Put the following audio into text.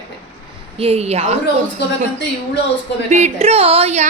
ಏ. ಅವರು ಅವಸ್ಕೋಬೇಕಂತೆ, ಇವಳು ಅವಸ್ಕೋಬೇಕಂತೆ. ಬಿಡ್ರೋ.